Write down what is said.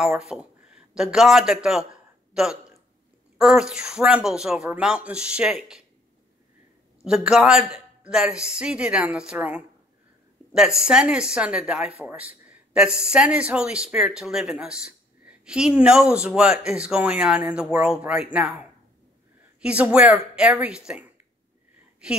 Powerful. The God that the earth trembles over, mountains shake. The God that is seated on the throne, that sent his son to die for us, that sent his Holy Spirit to live in us. He knows what is going on in the world right now. He's aware of everything. He